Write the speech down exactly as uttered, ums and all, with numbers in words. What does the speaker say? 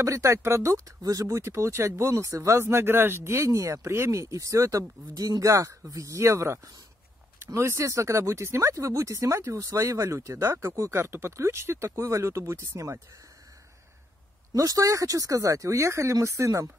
Приобретать продукт, вы же будете получать бонусы, вознаграждение, премии, и все это в деньгах, в евро. Ну, естественно, когда будете снимать, вы будете снимать его в своей валюте, да? Какую карту подключите, такую валюту будете снимать. Ну, что я хочу сказать. Уехали мы с сыном.